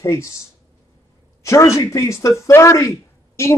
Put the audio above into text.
Case. Jersey piece to 30.